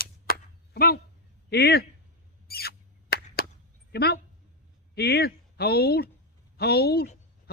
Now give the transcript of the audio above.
Come on. Here. Come on. Here. Hold. Hold.